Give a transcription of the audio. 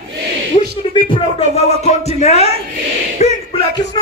We should be proud of our continent. Being black is not